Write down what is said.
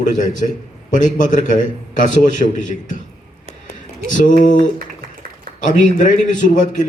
पुढे जायचं आहे, पण एक मात्र खरं आहे, कासवच शेवटी जिंकतं. सो आम्ही इंद्रायणीने सुरुवात केली.